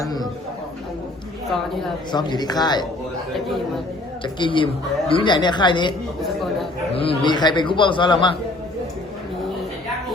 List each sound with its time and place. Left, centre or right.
0.0 s a sound: centre
2.1 s a woman's voice: centre
4.2 s a woman's voice: centre
6.9 s a woman's voice: left